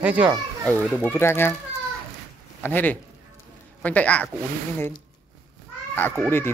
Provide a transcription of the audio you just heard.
Hết chưa? Ừ, được bố vứt rác nhá. Ăn hết đi. Khoanh tay ạ cụ đi nhanh lên. Ạ cụ đi tí.